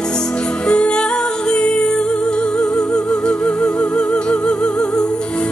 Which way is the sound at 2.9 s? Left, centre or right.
Centre.